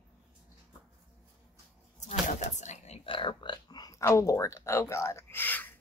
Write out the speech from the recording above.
I don't know if that's any better, but oh Lord, oh God.